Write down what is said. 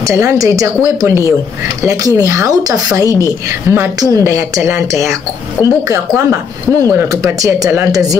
Talanta itakuwepo ndiyo, lakini hautafaidi matunda ya talanta yako. Kumbuka ya kwamba Mungu anatupatia talanta.